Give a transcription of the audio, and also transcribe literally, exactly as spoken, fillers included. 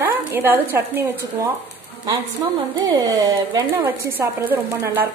ஏதாவது சட்னி வச்சுக்குவோம். மேக்ஸிமம் வந்து வெண்ணெய் வச்சு சாப்பிட்றது ரொம்ப நல்லாயிருக்கும்.